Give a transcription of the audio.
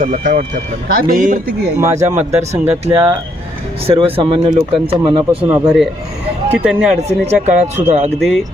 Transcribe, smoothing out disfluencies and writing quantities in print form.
काय वाटतं आपल्याला? काय पहिली मी प्रतिक्रिया आहे? माझ्या मतदारसंघातल्या सर्वसामान्य लोकांचा मनापासून आभारी आहे की त्यांनी अडचणीच्या काळात सुद्धा अगदी.